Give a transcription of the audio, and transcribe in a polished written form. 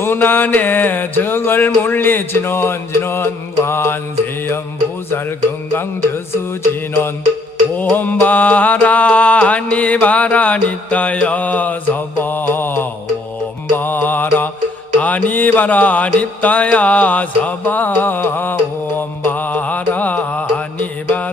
눈안에 적을 물리치는 진원 관세음보살 건강저수진원 옴바라 아니바라 니타야 서바 옴바라 아니바라 니타야 서바 옴바라 아니바라.